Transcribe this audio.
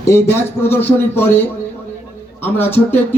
এই ব্যাচ প্রদর্শনীর পরে আমরা ছোট্ট একটি।